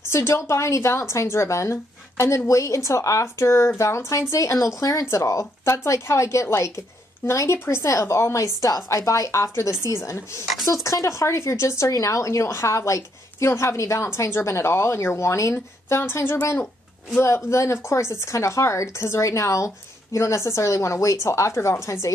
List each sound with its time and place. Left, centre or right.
0.1 s a woman's voice: left
5.1 s a woman's voice: left
8.5 s speech: left
8.8 s a woman's voice: left
11.9 s a woman's voice: left
16.0 s a woman's voice: left